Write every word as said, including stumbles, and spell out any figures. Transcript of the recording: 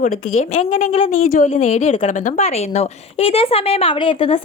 കൊടുക്കുകയും എങ്ങനെയെങ്കിലും നീ ജോലി നേടിയെടുക്കണമെന്നും പറയുന്നു. ഇതേ സമയം അവിടെ എത്തുന്ന.